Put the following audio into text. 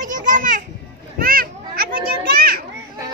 Juga, Ma. Ma, aku juga.